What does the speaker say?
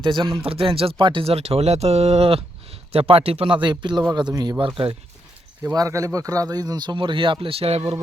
त्याच्यानंतर त्यांच्याच पाठी जर ठेवल्या तर त्या पाठी पण आता हे पिल्लं बघा तुम्ही, हे बारकाले बकरं आता इथून समोर हे आपल्या शेळ्याबरोबर.